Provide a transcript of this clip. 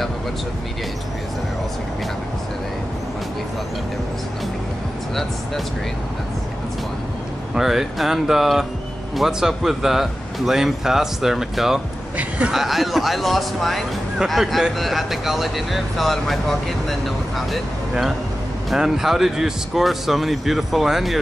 Have a bunch of media interviews that are also going to be happening today when we thought that there was nothing going on. So that's great. That's fun. All right, and what's up with that lame pass there, Mikkel? I lost mine at the gala dinner. It fell out of my pocket and then no one found it. Yeah. And how did you score so many beautiful lanyards?